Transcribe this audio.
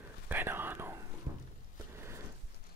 Keine Ahnung.